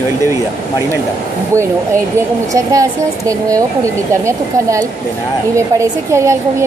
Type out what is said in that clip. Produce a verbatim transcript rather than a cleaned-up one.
De vida. Marimelda. Bueno, eh, Diego, muchas gracias de nuevo por invitarme a tu canal. De nada. Y me parece que hay algo bien.